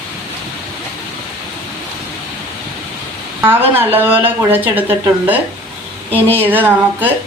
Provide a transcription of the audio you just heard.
മാവ് നല്ലതുപോലെ കുഴച്ചെടുത്തിട്ടുണ്ട്. ഇനി ഇത് നമുക്ക്